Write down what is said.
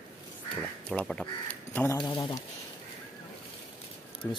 थोडा थोडा पटापट. थांबा थांबा थांबा थांबा. तुम्ही.